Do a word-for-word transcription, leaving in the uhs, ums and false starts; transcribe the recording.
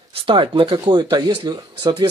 Стать на какое-то, если, соответственно,